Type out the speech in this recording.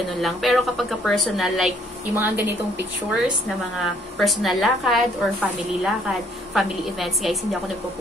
Ganun lang. Pero kapag ka-personal, like yung mga ganitong pictures na mga personal lakad or family lakad, family events, guys, hindi ako nagpo-post.